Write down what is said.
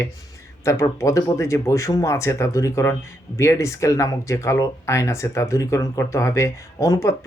তারপর পদে পদে যে বৈষম্য আছে তা দূরীকরণ, বিএড স্কেল নামক যে কালো আইন আছে তা দূরীকরণ করতে হবে, অনুপাত।